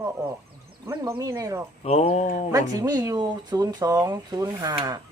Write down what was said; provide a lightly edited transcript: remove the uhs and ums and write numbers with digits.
บ่ออก มันบ่มีในหรอก โอ้ มันสิมีอยู่ 02 05